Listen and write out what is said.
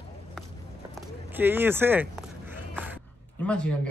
Que isso, hein? Imagina.